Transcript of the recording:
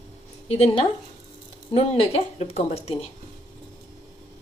ಇದನ್ನು ನುಣ್ಣಗೆ ರುಬ್ಕೊಂಬರ್ತೀನಿ.